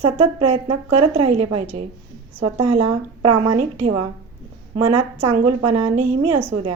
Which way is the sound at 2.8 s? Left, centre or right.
Right.